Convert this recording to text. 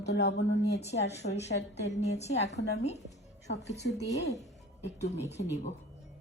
তো লবণও নিয়েছি আর সরিষার তেল নিয়েছি। এখন আমি সব কিছু দিয়ে একটু মেখে নিব।